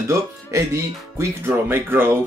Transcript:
E di Quick Draw May Grow.